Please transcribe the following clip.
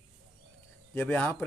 जब यहाँ पर।